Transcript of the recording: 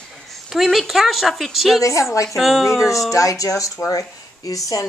Can we make cash off your cheeks? No, they have like a Reader's Digest where you send.